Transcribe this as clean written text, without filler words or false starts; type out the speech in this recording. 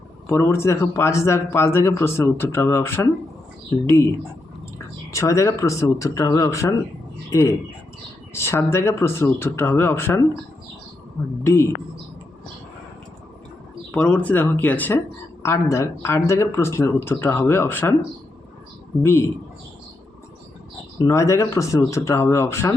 পরবর্তী দেখো 5 দাগ, 5 দাগের প্রশ্নের উত্তরটা হবে অপশান ডি। 6 দাগের প্রশ্নের উত্তরটা হবে অপশান এ। 7 দাগের প্রশ্নের উত্তরটা হবে অপশান ডি। পরবর্তী দেখো কি আছে, 8 দাগ, 8 দাগের প্রশ্নের উত্তরটা হবে অপশান বি। 9 দাগের প্রশ্নের উত্তরটা হবে অপশান।